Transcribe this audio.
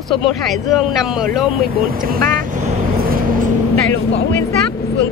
Số 1 Hải Dương nằm ở lô 14.3, đại lộ Võ Nguyên Giáp, phường.